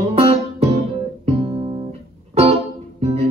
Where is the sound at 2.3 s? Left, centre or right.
Right.